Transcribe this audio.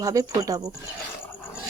ভাবে ফোটাবো।